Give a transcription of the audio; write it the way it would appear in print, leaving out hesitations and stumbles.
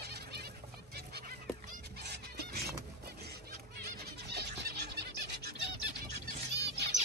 (no speech)